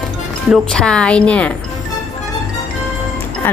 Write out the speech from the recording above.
ลูกชายเนี่ย